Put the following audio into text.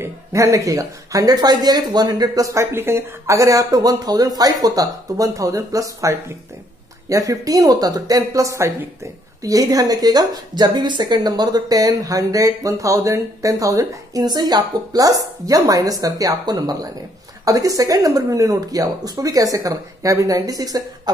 ध्यान रखिएगा 105 दिया गया तो 100 प्लस 5 लिखेंगे। अगर यहाँ पे 1005 होता तो 1000 प्लस 5 लिखते हैं, या 15 होता तो 10 प्लस 5 लिखते हैं। तो यही ध्यान रखिएगा, जब भी सेकंड नंबर हो तो 10, 100, 1000, 10,000 इनसे ही आपको प्लस या माइनस करके आपको नंबर लाने हैं। अब देखिए सेकंड नंबर भी हमने नोट किया हुआ, उसको भी कैसे करना है, यहाँ भी 96 है। अब